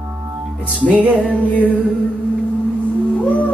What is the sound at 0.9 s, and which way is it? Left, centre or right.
Music, right.